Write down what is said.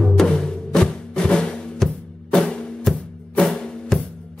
(no speech)